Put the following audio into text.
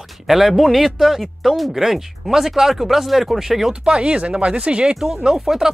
Ela é bonita e tão grande. Mas é claro que o brasileiro, quando chega em outro país, ainda mais desse jeito, não foi tratado